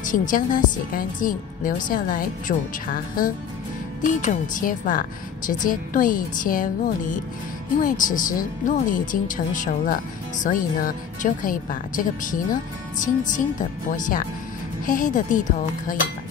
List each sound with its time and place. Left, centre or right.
0.0 s speech: left